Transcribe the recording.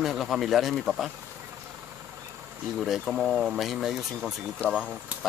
Los familiares de mi papá. Y duré como mes y medio sin conseguir trabajo.